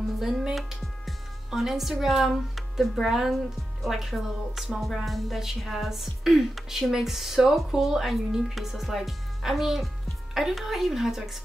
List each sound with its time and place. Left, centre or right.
0.2 s a woman's voice: centre